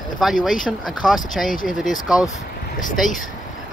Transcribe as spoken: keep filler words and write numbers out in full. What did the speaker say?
Valuation and cost of change into this golf estate.